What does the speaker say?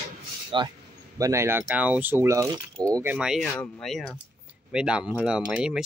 Rồi bên này là cao su lớn của cái máy đầm hay là máy.